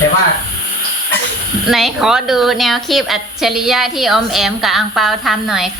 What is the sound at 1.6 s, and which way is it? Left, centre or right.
A woman's voice, centre.